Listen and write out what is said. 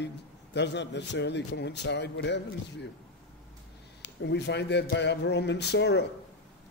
Does not necessarily coincide with heaven's view. And we find that by Avram and Sarah.